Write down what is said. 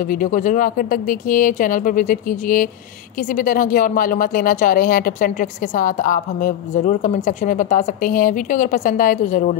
तो वीडियो को ज़रूर आखिर तक देखिए, चैनल पर विज़िट कीजिए। किसी भी तरह की और मालूमात लेना चाह रहे हैं tips and tricks के साथ, आप हमें ज़रूर कमेंट सेक्शन में बता सकते हैं। वीडियो अगर पसंद आए तो ज़रूर।